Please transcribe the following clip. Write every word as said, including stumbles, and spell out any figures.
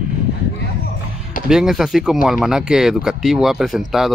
Bien, es así como Almanaque Educativo ha presentado.